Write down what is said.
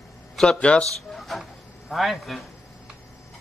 What's up, Gus? Hi.